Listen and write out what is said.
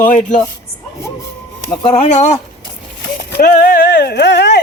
હોય એટલે નકર હે ને. એ, એ, એ, એ, એ.